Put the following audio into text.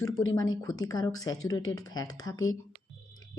পরিমাণে ক্ষতিকারক saturated fat থাকে।